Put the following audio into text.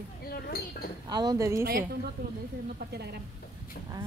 En lo rojito. ¿A dónde dice? Ahí está un rótulo donde dice no patear la grama. Ah.